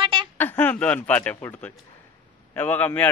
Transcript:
दोन पाट्या फुटतोय. हे बघा.